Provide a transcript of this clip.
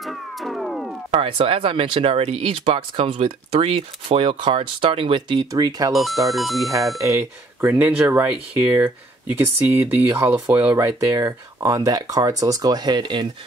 Alright, so as I mentioned already, each box comes with 3 foil cards. Starting with the 3 Kalos starters, we have a Greninja right here. You can see the holofoil right there on that card. So let's go ahead and